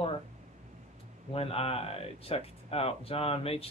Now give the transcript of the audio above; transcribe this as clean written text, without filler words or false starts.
When I checked out John.